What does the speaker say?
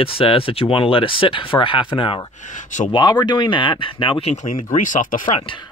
It says that you want to let it sit for a half an hour. So while we're doing that, now we can clean the grease off the front.